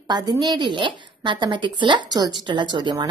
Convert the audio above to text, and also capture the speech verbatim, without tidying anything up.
പതിനേഴിലെ മാത്തമാറ്റിക്സിൽ ചോദിച്ചിട്ടുള്ള ചോദ്യമാണ്.